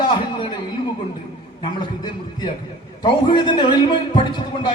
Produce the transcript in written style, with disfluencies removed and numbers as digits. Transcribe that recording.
അല്ലാഹുവിന്റെ ഇൽമു കൊണ്ട് നമ്മളെ ഹൃദയം വൃത്തിയാക്കണം. തൗഹീദിന്റെ ഇൽമു പഠിച്ചത്.